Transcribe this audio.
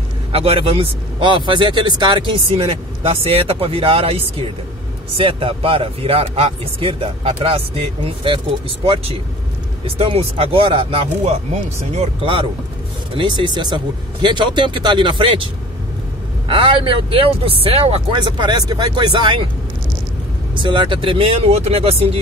Agora vamos, ó, fazer aqueles caras que ensina, né? Da seta para virar à esquerda. Seta para virar à esquerda, atrás de um EcoSport. Estamos agora na rua Monsenhor Claro. Eu nem sei se é essa rua. Gente, olha o tempo que tá ali na frente. Ai, meu Deus do céu, a coisa parece que vai coisar, hein? O celular tá tremendo, o outro negocinho de